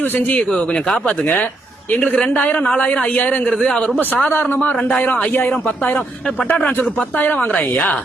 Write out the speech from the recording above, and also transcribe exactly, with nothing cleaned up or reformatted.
செஞ்சு கொ- கொஞ்சம் காப்பாத்துங்க. எங்களுக்கு ரெண்டாயிரம், நாலாயிரம், ஐயாயிரங்கிறது அவர் ரொம்ப சாதாரணமா ரெண்டாயிரம், ஐயாயிரம், பத்தாயிரம், பட்டா டிரான்ஸ்ஃபருக்கு பத்தாயிரம் வாங்குறாங்க ஐயா.